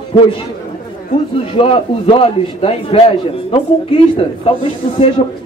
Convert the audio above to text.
Pois os olhos da inveja não conquista. Talvez tu seja.